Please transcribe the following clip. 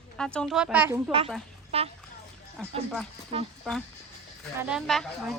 อ่ะ จูงทวดไป ไป จูงทวดไป ไป อ่ะ ขึ้นไป ไป ไป เดินไป ไป